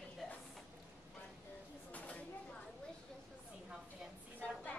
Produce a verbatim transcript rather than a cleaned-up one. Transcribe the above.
This. See how fancy that looks?